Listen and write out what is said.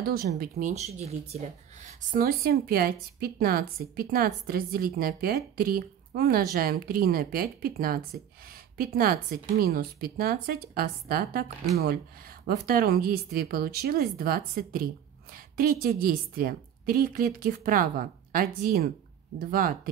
Должен быть меньше делителя. Сносим 5, 15. 15 разделить на 5, 3. Умножаем 3 на 5, 15. 15 минус 15, остаток 0. Во втором действии получилось 23. Третье действие. 3 клетки вправо. 1, 2, 3.